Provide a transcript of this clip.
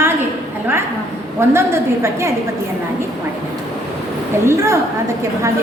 ಹಾಗೆ ಅಲ್ವಾ, ಒಂದೊಂದು ದ್ವೀಪಕ್ಕೆ ಅಧಿಪತಿಯನ್ನಾಗಿ ಮಾಡಿದ. ಎಲ್ಲರೂ ಅದಕ್ಕೆ ಭಾಗಿ.